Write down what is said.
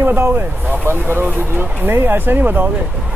बताओगे? आप बंद करो वीडियो। नहीं, ऐसे नहीं बताओगे।